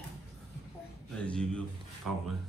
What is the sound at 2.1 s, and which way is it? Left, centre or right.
Speech, right.